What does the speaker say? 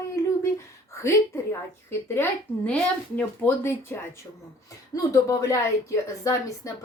Любі, хитрять, хитрять не по-дитячому. Ну, додають замість, наприклад,